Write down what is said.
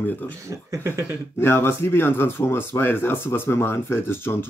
Spruch. Ja, was liebe ich an Transformers 2? Das Erste, was mir mal anfällt, ist John.